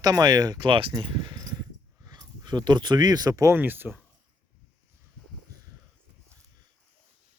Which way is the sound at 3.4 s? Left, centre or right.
Right.